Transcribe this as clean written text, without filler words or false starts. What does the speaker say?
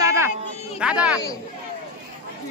दादा, दादा.